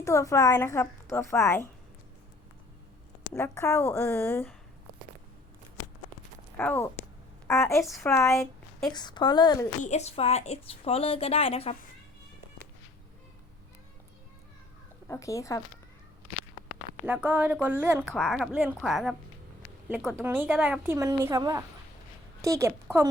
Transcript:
ตัวไฟล์นะครับ ตัวไฟล์ แล้วเข้า RS File Explorer หรือ ES File Explorer ก็ได้นะครับ โอเคครับ แล้วก็กดเลื่อนขวาครับ เลื่อนขวาครับ หรือกดตรงนี้ก็ได้ครับที่มันมีคำว่า ที่เก็บข้อ